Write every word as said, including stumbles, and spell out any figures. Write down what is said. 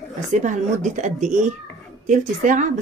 هسيبها لمدة قد إيه؟ تلت ساعة.